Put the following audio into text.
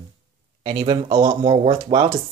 And even a lot more worthwhile to